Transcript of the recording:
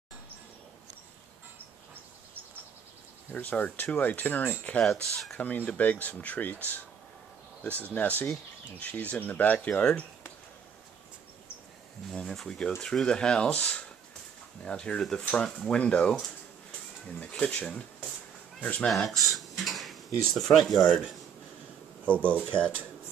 Here's our two itinerant cats coming to beg some treats. This is Nessie, and she's in the backyard. And then if we go through the house, and out here to the front window in the kitchen, there's Max. He's the front yard hobo cat.